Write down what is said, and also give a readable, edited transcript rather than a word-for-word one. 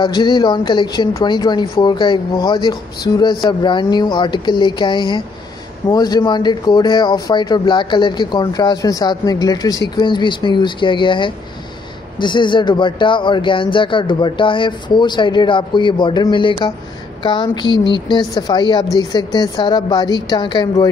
Luxury lawn collection 2024 का एक बहुत ही खूबसूरत सा brand new article लेके आए हैं। Most demanded code है, ऑफ वाइट और ब्लैक कलर के कॉन्ट्रास्ट में, साथ में ग्लिटर सीक्वेंस भी इसमें यूज़ किया गया है। This is the dupatta और गेंजा का दुपट्टा है। फोर साइडेड आपको ये बॉर्डर मिलेगा। काम की नीटनेस, सफाई आप देख सकते हैं। सारा बारीक टाँका।